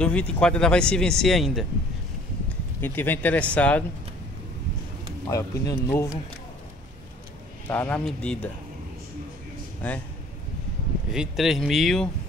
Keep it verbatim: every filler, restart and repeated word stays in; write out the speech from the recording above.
dois mil e vinte e quatro ainda vai se vencer ainda. Quem tiver interessado, olha, o pneu novo tá na medida, né? vinte e três mil.